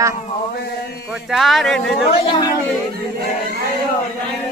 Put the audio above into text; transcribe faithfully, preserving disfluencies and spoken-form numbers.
ᱠᱚᱪᱟᱨᱮ।